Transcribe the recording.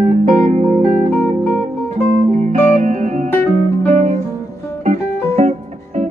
(no speech)